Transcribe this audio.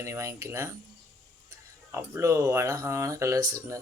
பண்ணி வாங்கிக்கலாம். அவ்வளோ அழகான கலர்ஸ் இருக்குங்க.